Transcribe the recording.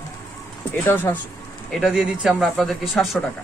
এটাও 700, এটা দিয়ে দিচ্ছি আমরা আপনাদেরকে 700 টাকা।